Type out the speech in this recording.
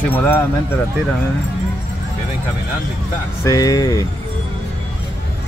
Simuladamente la tiran, ¿eh? Vienen caminando y tal. Sí.